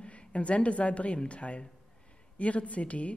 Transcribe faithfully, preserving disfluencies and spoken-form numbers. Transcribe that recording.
im Sendesaal Bremen teil. Ihre C D.